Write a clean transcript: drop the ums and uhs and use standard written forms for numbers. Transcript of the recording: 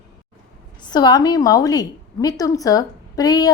स्वामी माऊली, मी तुमचं प्रिय.